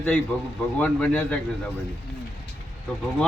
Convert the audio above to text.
ભગવાન બન્યા હતા કે નતા બન્યા? તો ભગવાન.